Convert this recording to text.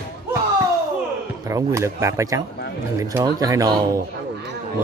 Pha bóng quy lực bạc bài trắng, nâng điểm số cho hai nồ.